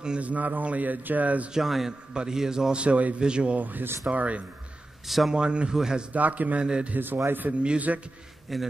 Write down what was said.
Is not only a jazz giant, but he is also a visual historian, someone who has documented his life in music in a